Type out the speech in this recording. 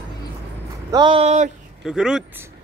Dag! Gegroet!